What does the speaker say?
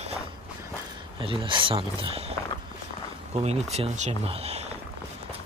È rilassante. Come inizio non c'è male.